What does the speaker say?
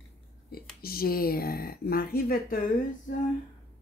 J'ai ma riveteuse.